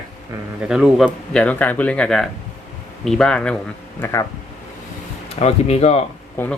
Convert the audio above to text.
แต่ถ้าลูกก็อยากต้องการเพื่อนเล่นอาจจะ มีบ้างนะผมนะครับ เอาคลิปนี้ก็คงต้อง